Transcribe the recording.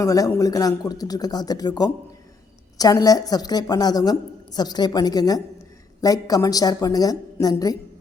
உங்களுக்கு நாங்கள் கொடுத்துட்ருக்க காத்துட்ருக்கோம். சேனலை சப்ஸ்கிரைப் பண்ணாதவங்க சப்ஸ்கிரைப் பண்ணிக்கோங்க. Like, comment, share பண்ணுங்கள். நன்றி.